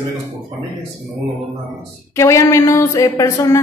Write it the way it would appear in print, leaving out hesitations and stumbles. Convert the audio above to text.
Menos por familia, sino uno o dos nada más. Que vayan menos personas.